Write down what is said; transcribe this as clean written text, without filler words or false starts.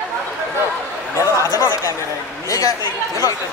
हे काय? हे बघ.